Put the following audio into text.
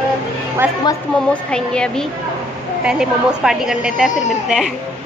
मस्त मस्त मोमोज खाएंगे अभी, पहले मोमोज पार्टी कर लेते हैं फिर मिलते हैं।